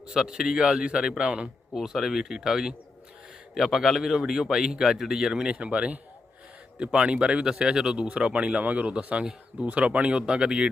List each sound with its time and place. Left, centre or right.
0.1 s a man's voice: centre